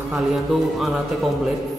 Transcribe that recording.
Kalian tuh alatnya komplit.